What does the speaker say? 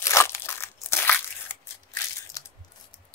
(no speech)